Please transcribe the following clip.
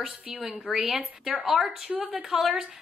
First few ingredients. There are two of the colors.